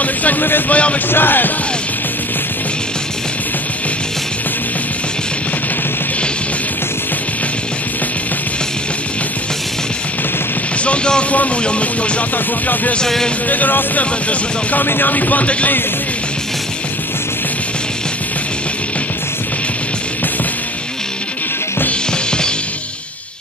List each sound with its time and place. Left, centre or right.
0.0 s speech: left
0.7 s speech: left
1.1 s music: left
10.8 s speech: left
13.5 s speech: left